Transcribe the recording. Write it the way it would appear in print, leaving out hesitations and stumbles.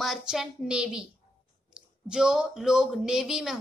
Merchant navy, जो लोग navy में।